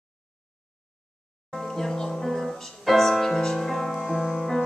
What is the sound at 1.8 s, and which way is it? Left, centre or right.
Music, centre.